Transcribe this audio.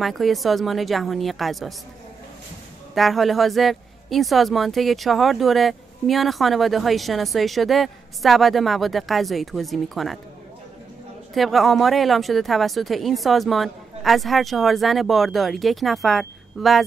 کمک‌های سازمان جهانی غذاست. در حال حاضر این سازمان طی 4 دوره میان خانواده های شناسایی شده سبد مواد غذایی توزیع می کند. طبق آمار اعلام شده توسط این سازمان، از هر 4 زن باردار یک نفر و از